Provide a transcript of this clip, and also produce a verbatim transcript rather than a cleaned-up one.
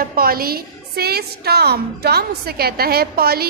Polly, says Tom. Tom उससे कहता है, पॉली।